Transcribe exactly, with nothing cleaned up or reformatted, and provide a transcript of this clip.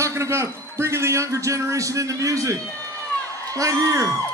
Talking about bringing the younger generation into music. Right here.